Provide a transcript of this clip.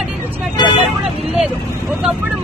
ఇచ్చినట్టు ఎవరు కూడా వినలేదు. ఒకప్పుడు.